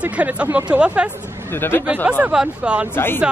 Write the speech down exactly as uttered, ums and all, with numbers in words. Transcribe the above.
Wir können jetzt auf dem Oktoberfest Ja, die Wildwasserbahn fahren. Geil.